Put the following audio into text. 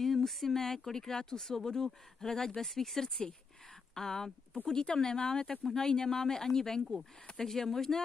My musíme kolikrát tu svobodu hledat ve svých srdcích. A pokud ji tam nemáme, tak možná ji nemáme ani venku. Takže možná